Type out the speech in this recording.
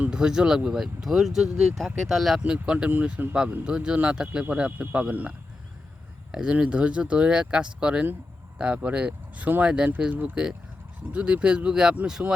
ধৈর্য লাগবে ভাই। ধৈর্য যদি থাকে তাহলে আপনি কন্টেন্ট মনিটাইজেশন পাবেন, ধৈর্য না থাকলে পরে আপনি পাবেন না। এই জন্য ধৈর্য ধরে কাজ করেন, তারপরে সময় দেন ফেসবুকে। যদি ফেসবুকে আপনি সময়